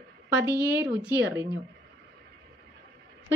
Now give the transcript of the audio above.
പതിയെ രുചിയറിഞ്ഞു.